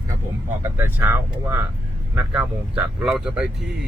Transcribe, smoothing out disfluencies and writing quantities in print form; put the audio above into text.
ครับผมออกกันแต่เช้าเพราะว่านัด9โมงจัดเราจะไปที่